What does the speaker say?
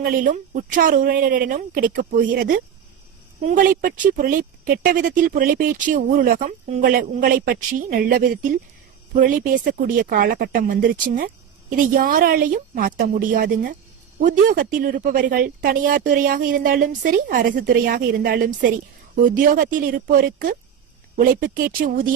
உற்றார் உறவினரிடமும் கிடைக்கப் போகிறது. உங்களை பற்றி கெட்ட விதத்தில் புரளி பேச்சிய ஊருலகம் உங்களை பற்றி நல்ல விதத்தில் புரளி பேசக்கூடிய காலகட்டம் வந்துருச்சுங்க. இதை யாராலையும் மாற்ற முடியாதுங்க. உத்தியோகத்தில் இருப்பவர்கள் தனியார் துறையாக இருந்தாலும் சரி, அரசு துறையாக இருந்தாலும் சரி, உத்தியோகத்தில் இருப்போருக்கு உழைப்புக்கேற்ற ஊதியம்.